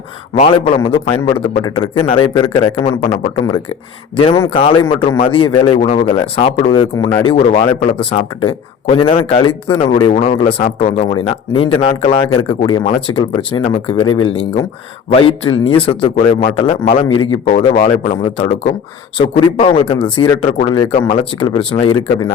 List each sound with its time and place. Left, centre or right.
0.3 s speech: left
4.2 s speech: centre